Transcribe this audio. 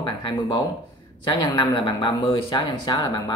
bằng 24, 6 nhân 5 là bằng 30, 6 nhân 6 là bằng